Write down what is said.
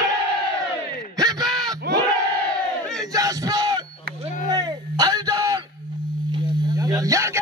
Hip hip! Hooray! Jasper! Hooray! Alder!